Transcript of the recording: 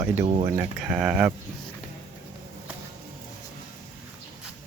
อยดูนะครับ